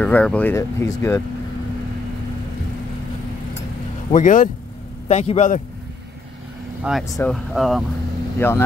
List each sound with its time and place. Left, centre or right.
0.0 s speech: centre
4.1 s a man's voice: left
6.8 s speech: centre